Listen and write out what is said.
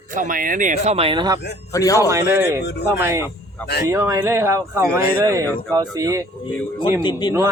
ข้าวใหม่นะเนี่ยข้าวใหม่นะครับ ข้าวเหนียว ข้าวใหม่เลยข้าวใหม่สีมาใหม่เลยครับข้าวใหม่เลยข้าวสีนิ่มนวล